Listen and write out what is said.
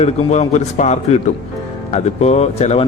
എടുക്കുമ്പോൾ നമുക്കൊരു സ്പാർക്ക് കിട്ടും. അതിപ്പോൾ ചില